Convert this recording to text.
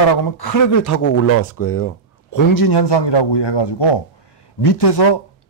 하면 크랙을 타고 올라왔을 거예요. 공진 현상이라고 해가지고 밑에서.